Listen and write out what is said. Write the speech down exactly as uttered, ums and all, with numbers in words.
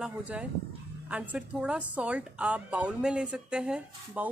हो जाए। एंड फिर थोड़ा सॉल्ट आप बाउल में ले सकते हैं। बाउल।